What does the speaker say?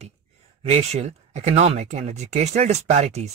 Racial, economic, and educational disparities.